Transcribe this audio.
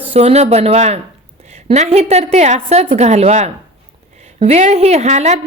सोनं बनवा, नाहीतर ते असंच घालवा. वेळ ही हालात.